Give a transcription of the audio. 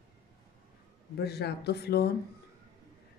برجع بضيفلهم.